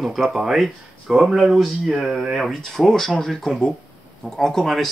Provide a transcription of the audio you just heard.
Donc là pareil, comme la Losi R8, faut changer le combo. Donc encore